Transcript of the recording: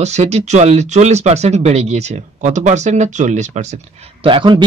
সেটি 40% বেড়ে গিয়েছে। কত পার্সেন্ট না 40%। তো এখন।